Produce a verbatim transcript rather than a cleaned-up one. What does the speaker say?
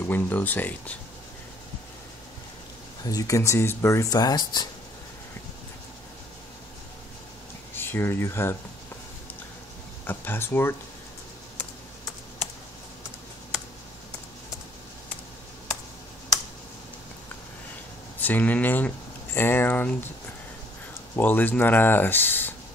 Windows eight. As you can see, it's very fast. Here you have a password. Signing in, and well, it's not as